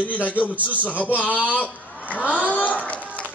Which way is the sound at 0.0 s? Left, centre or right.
Left.